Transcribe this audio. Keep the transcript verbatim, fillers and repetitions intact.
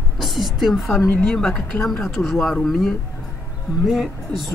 Système familier mbaka kila mtu atojua arumie mais.